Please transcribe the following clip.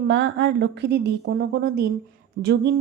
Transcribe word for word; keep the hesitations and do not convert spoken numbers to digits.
মা আর লক্ষ্মী দিদি কোনো কোনো দিন যোগিন।